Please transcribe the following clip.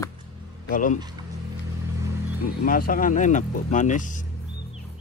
Kalau masakan enak, Bu, manis.